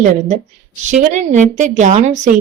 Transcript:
இருந்து சிவனை நினைத்து தியானம்.